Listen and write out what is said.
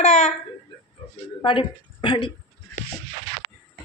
പടി പടി.